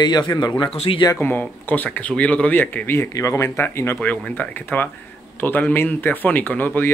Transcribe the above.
He ido haciendo algunas cosillas, como cosas que subí el otro día que dije que iba a comentar y no he podido comentar. Es que estaba totalmente afónico, no podía.